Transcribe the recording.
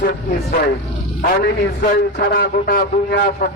Israel. মানে Israel ছাড়া গোটা দুনিয়া।